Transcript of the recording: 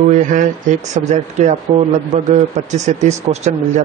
हुए हैं। एक सब्जेक्ट के आपको लगभग 25 से 30 क्वेश्चन मिल जाते।